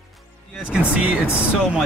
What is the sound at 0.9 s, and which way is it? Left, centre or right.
Speech, right.